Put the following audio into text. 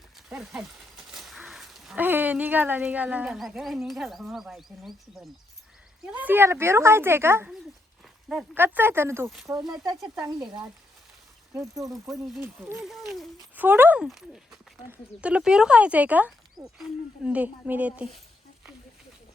तर खाली. हे निघाला निघाला. निघाला ग निघाला, मग बायचं नाही बंद. सियाला पेरू खायचंय का? कच्चा आहे ना तू. तो नाही, तसे चांगले राहत ते तोडून कोणी घेतो. फोडून तुला पेरू खायचंय का? दे, मी देते.